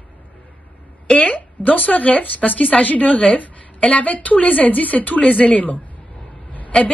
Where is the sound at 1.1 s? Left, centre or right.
Left.